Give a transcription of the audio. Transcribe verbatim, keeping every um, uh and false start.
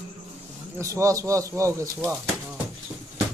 শোয়া শোয়া শোয়া, ওকে শোয়া। হ্যাঁ।